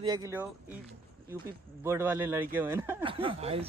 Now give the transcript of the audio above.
दिया कि लोग यूपी बोर्ड वाले लड़के हुए ना।